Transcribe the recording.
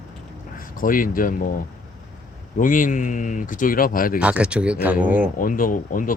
거의 이제 뭐 용인 그쪽이라 봐야 되겠죠. 아, 그쪽이라고. 예, 용인 언덕.